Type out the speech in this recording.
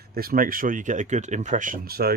This makes sure you get a good impression. So.